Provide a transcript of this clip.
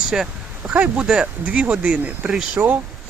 Хай буде 2 години. Прийшов.